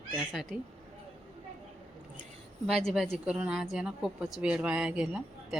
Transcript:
त्यासाठी भाजी भाजी करून आज आहे ना खूपच वेळ वाया गेला. त्या.